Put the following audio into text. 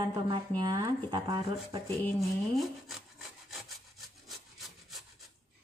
Tomatnya kita parut seperti ini.